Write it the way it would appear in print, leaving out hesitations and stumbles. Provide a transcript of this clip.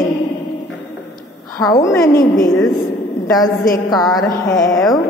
How many wheels does a car have?